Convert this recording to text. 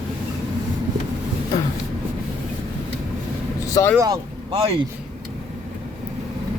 สายว่างไป